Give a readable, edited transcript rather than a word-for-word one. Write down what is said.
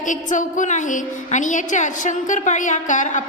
एक चौकोन आहे आणि याच्यात शंकरपाळी आकार.